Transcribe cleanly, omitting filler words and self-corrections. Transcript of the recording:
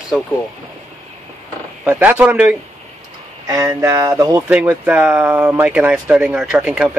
So cool. But that's what I'm doing. And the whole thing with Mike and I starting our trucking company.